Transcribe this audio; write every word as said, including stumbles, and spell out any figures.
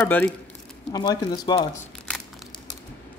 Buddy. I'm liking this box.